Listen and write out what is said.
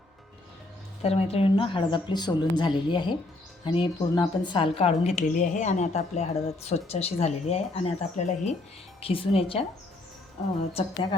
तर मैत्रिणींनो, हळद आपली सोलून झालेली आहे आणि पूर्ण आपण साल काढून घेतलेली आहे आणि आता आपल्या हळद स्वच्छ अशी झालेली आहे. आणि आता आपल्याला ही खिसून याच्या चकत्या.